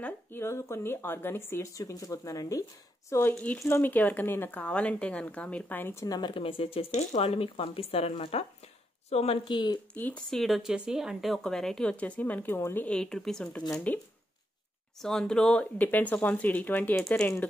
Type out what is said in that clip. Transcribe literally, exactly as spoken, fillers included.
ఈరోజు కొన్ని organic seeds చూపించబోతున్నానండి. So వీటిలో మీకు ఎవరికైనా కావాలంటే కనుక మీరు పైన ఇచ్చిన నెంబర్కి మెసేజ్ చేస్తే వాళ్ళు మీకు పంపిస్తారనమాట. సో మనకి ఈచ్ సీడ్ వచ్చేసి అంటే ఒక వెరైటీ వచ్చేసి మనకి only eight rupees ఉంటుందండి. సో అందులో depends upon seed, ఇటువంటి అయితే రెండు.